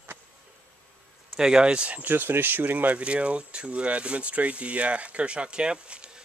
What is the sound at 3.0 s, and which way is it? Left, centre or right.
Speech, right.